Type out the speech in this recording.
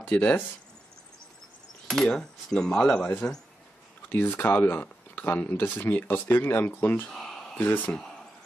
Habt ihr das? Hier ist normalerweise noch dieses Kabel dran und das ist mir aus irgendeinem Grund gerissen.